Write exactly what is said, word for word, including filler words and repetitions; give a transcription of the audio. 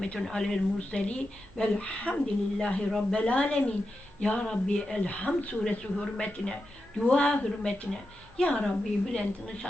Alel murseli velhamdülillahi Rabbil alemin. Ya Rabbi, Elhamd suresi hürmetine, dua hürmetine. Ya Rabbi, Bülent'in.